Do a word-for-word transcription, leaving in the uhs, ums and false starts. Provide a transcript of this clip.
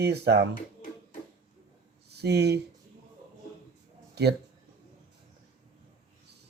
สาม สี่ เจ็ด